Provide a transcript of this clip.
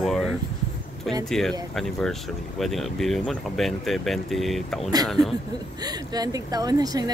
Our 20th anniversary. Wedding, biro mo, naka 20 taon na, no? 20 taon na siyang.